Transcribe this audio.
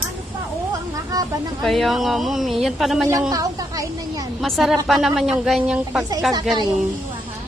Ano pa, oh, ang haba ng ano. Kaya nga, mami. Yan pa naman yung Ilang taong kakain na yan. Masarap pa naman yung ganyang Isa-isa tayong pagkagaling. hiwa, ha?